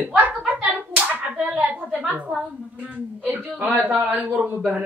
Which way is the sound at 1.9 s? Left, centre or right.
Right.